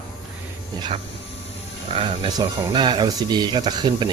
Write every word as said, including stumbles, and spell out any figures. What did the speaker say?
นี่ครับ ในส่วนของหน้า แอล ซี ดี ก็จะขึ้นเป็น